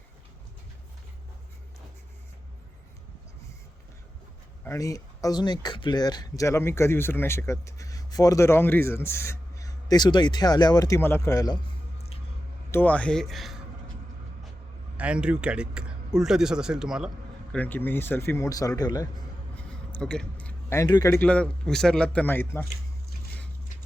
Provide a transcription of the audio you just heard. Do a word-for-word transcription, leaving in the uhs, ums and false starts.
आणि अजून एक प्लेयर ज्याला मी कधी विसरू नाही शकत for the wrong reasons, ते सुद्धा इथे आल्यावरती मला कळलं, तो आहे अँड्र्यू कॅडिक. उलटं दिसत असेल तुम्हाला, कारण की मी सेल्फी मोड चालू ठेवला आहे. ओके, अँड्र्यू कॅडिकला विसरलात तर नाहीत ना?